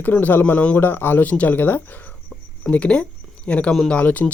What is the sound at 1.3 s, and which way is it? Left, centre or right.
Speech, left.